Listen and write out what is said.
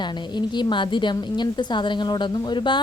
എനിക്ക് ഈ മധുരം ഇങ്ങനത്തെ സാധനങ്ങളോടൊന്നും ഒരുപാട്.